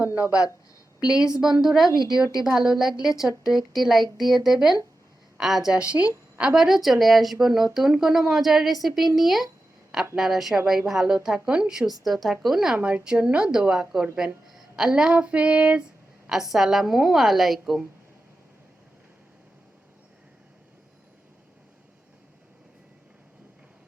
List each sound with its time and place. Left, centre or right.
0.1 s speech: right
0.9 s a woman's voice: centre
12.7 s a woman's voice: centre